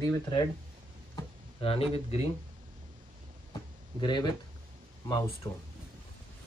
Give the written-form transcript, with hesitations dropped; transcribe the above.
With red, Rani with green, grey with mouse tone.